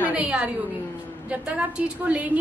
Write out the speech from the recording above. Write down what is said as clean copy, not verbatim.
में नहीं आ रही होगी। जब तक आप चीज को लेंगे।